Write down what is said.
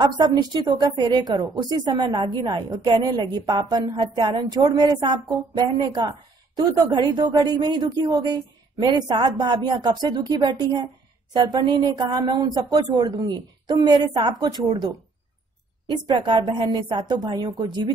अब सब निश्चित होकर फेरे करो। उसी समय नागिन आई और कहने लगी, पापन हत्यारन, छोड़ मेरे सांप को। बहन ने कहा, तू तो घड़ी दो घड़ी में ही दुखी हो गई, मेरे सात भाभियां कब से दुखी बैठी हैं। सर्पणी ने कहा, मैं उन सबको छोड़ दूंगी, तुम मेरे सांप को छोड़ दो। इस प्रकार बहन ने सातों भाइयों को जीवित।